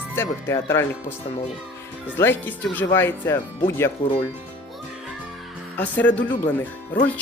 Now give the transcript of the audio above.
Місцевих театральних постановок. З легкістю вживається в будь-яку роль. А серед улюблених роль.